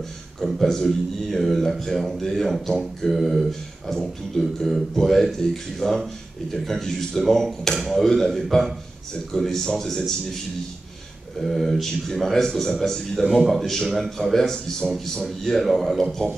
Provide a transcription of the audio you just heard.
Comme Pasolini l'appréhendait en tant que, avant tout, que poète et écrivain, et quelqu'un qui justement, contrairement à eux, n'avait pas cette connaissance et cette cinéphilie. Cipri Maresco, ça passe évidemment par des chemins de traverse qui sont liés à leur propre